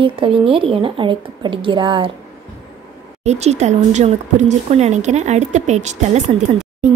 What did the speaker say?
கவிஞர் என அழைக்கப்படுகிறார். பயிற்சித்தாள் 1 உங்களுக்கு புரிஞ்சிருக்கும்னு நினைக்கிறேன். அடுத்த பயிற்சித்தாளை சந்தி.